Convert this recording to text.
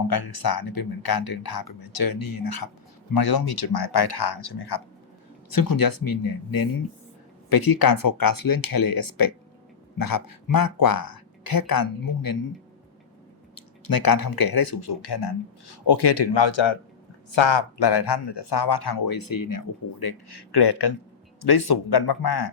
การศึกษาเนี่ยเป็นเหมือนการเดินทางเป็นเหมือน journey นะครับ มันจะต้องมีจุดหมายปลายทางใช่ไหมครับ ซึ่งคุณยัสมินเนี่ยเน้นไปที่การโฟกัสเรื่อง career aspect นะครับ มากกว่าแค่การมุ่งเน้นในการทำเกรดให้ได้สูงๆแค่นั้น โอเคถึงเราจะทราบหลาย ๆ ท่านอาจจะทราบว่าทาง OIC เนี่ยโอ้โหเด็กเกรดกันได้สูงกันมาก